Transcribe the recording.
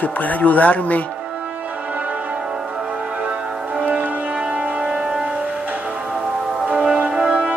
Que pueda ayudarme.